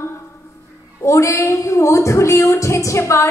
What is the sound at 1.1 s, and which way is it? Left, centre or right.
A woman's voice, left.